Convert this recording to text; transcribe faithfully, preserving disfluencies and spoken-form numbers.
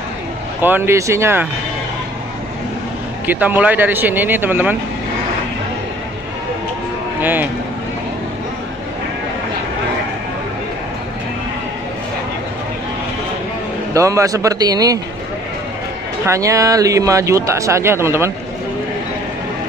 Kondisinya kita mulai dari sini nih teman-teman. Nih. Domba seperti ini hanya lima juta saja teman-teman.